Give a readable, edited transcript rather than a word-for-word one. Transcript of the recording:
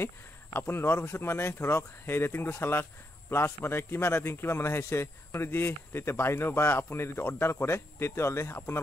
আপুনি লোৱাৰ পিছত মানে ধৰক সেই ৰেটিংটো চালাক, প্লাছ মানে কিমান ৰেটিং, কিমান মানে আহিছে, যদি তেতিয়া বাইনো বা আপুনি যদি অৰ্ডাৰ কৰে, তেতিয়াহ'লে আপোনাৰ।